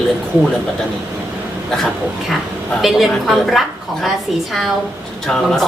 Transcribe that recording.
เรือนคู่เรือนปัตตานีเนี่ยนะครับผม ค่ะ เป็นเรือนความรักของราศีชาว ชาวรา